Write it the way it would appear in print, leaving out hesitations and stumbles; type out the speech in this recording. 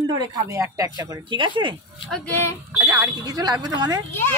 ধরে খাবে একটা একটা করে, ঠিক আছে? ওকে। আচ্ছা, আর কি কিছু লাগবে তোমাদের?